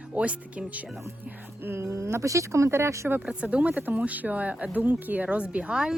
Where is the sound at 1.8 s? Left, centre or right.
Right.